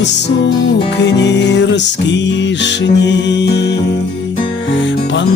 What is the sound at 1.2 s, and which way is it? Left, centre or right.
Music, left.